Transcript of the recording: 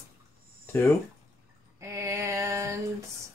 2. And.